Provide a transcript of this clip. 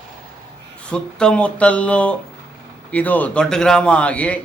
ಸುತ್ತಮುತ್ತಲೂ ಇದು ದೊಡ್ಡ ಗ್ರಾಮ ಆಗಿ.